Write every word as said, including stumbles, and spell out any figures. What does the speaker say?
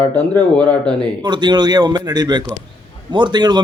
ಅಂದ್ರೆ ಹೋರಾಟನೇ. ಮೂರು ತಿಂಗಳಿಗೆ ಒಮ್ಮೆ ನಡಿಬೇಕು. ಮೂರು ತಿಂಗಳಿಗೆ.